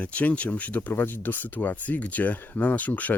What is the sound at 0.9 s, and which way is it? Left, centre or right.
Speech, left.